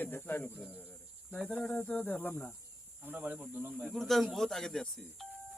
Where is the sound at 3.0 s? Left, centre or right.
Right.